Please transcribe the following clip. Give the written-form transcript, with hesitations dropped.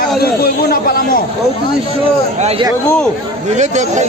কইবো না পালামো। 3500। কইবো? নিলে দে ভাই।